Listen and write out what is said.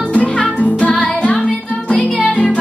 We have to fight, how many times we get it.